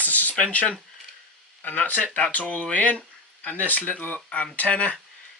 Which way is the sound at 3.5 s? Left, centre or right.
Left.